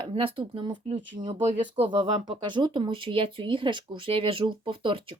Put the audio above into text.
В наступному включенні обов'язково вам покажу, тому що я цю іграшку вже в'яжу в повторчику.